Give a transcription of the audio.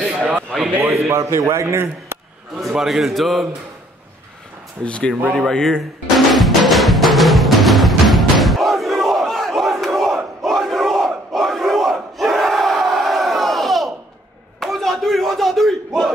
My boys about to play Wagner. We're about to get a dub. We're just getting ready right here. 1, 2, 1, 1, 2, 1, 1, 2, 1, 1, 2, 1. Yeah! 1, 2, 3, 1, 2, 3. 1.